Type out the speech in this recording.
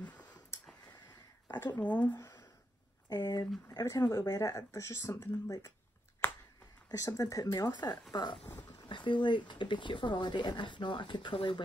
But I don't know. Every time I go to wear it, there's just something like, there's something putting me off it, but I feel like it'd be cute for holiday, and if not, I could probably